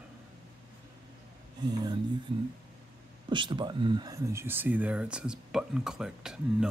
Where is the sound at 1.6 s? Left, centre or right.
Centre.